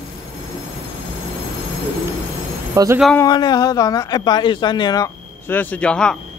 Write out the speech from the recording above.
我是刚刚联合党的113年了，10月19号。